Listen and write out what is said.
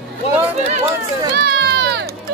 One step.